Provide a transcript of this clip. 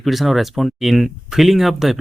Petition or respond in filling up the.